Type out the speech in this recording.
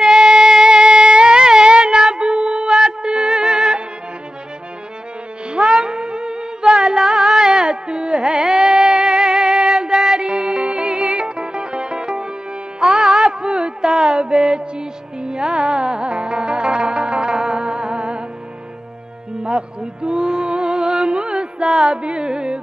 नबूवत हम वलायत है दरी, आफ़ताब चिश्तियाँ मखदूम साबिर।